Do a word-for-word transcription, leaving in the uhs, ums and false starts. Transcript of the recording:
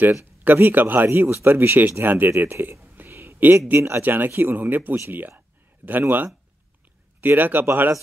कभी कभार ही उस पर विशेष ध्यान देते थे। एक दिन अचानक ही उन्होंने पूछ लिया, धनुआ तेरह का पहाड़ा।